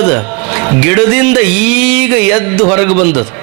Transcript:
ಗಿಡದಿಂದ ಈಗ ಎದ್ದು ಹೊರಗೆ ಬಂದದ.